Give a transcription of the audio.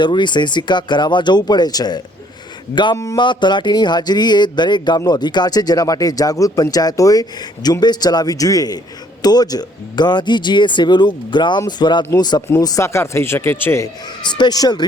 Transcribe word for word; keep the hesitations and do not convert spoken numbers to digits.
જરૂરી સહી સિક્કા કરાવવા જવું પડે છે. ગામમાં તલાટીની હાજરી એ દરેક ગામનો અધિકાર છે, જેના માટે જાગૃત પંચાયતોએ ઝુંબેશ ચલાવવી જોઈએ, તો જ ગાંધીજીએ સેવેલું ગ્રામ સ્વરાજનું સપનું સાકાર થઈ શકે છે. સ્પેશિયલ.